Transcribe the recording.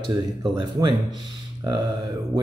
To the left wing.